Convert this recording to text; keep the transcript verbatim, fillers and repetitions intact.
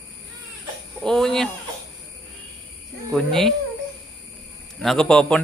ഓ കുഞ്ഞി, നമുക്ക് പോപ്പോ.